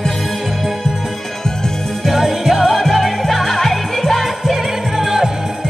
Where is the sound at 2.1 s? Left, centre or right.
Centre.